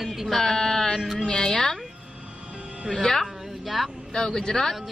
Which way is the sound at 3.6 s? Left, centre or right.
Centre.